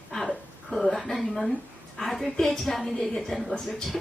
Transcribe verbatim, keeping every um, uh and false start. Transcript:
아, 그 하나님은 아들 때 재앙이 내리겠다는 것을.